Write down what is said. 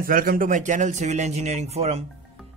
Welcome to my channel Civil Engineering Forum.